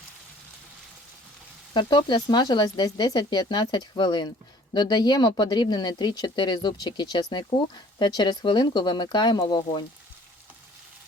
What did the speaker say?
Картопля смажилась десь 10-15 хвилин. Додаємо подрібнені 3-4 зубчики часнику та через хвилинку вимикаємо вогонь.